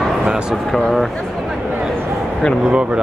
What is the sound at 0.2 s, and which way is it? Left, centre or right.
Speech, centre.